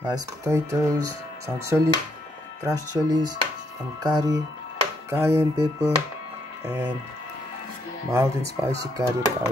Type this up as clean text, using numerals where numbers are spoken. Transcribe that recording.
Nice potatoes, some chili, crushed chilies, some curry, cayenne pepper, and mild and spicy curry powder.